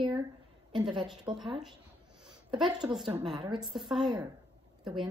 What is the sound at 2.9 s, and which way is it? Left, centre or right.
Speech, centre.